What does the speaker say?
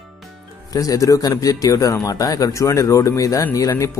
Friends, ఎదురుగా కనిపించే theatre అనమాట. ఇక్కడ చూడండి, రోడ్డు మీద నీళ్ళన్నీ.